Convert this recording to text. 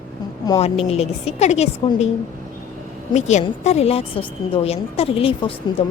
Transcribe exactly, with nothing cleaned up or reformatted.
Morning లెగిసి కడిగేసుకోండి. మీకు ఎంత రిలాక్స్ వస్తుందో, ఎంత రిలీఫ్ వస్తుందో.